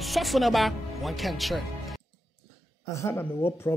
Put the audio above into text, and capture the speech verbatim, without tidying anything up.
Sɔfo no ba wɔnka nkyerɛ. Aha na mewɔ problem.